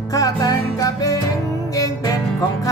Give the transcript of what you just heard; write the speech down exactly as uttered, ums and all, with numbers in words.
ข้าแต่งกับเองเองเป็นของข้า